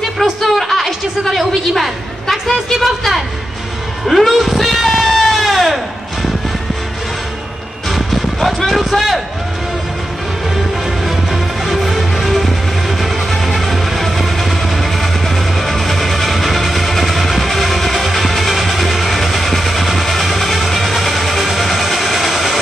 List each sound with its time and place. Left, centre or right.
0.2 s a sound: centre
4.1 s music: centre
7.9 s music: centre
11.1 s music: centre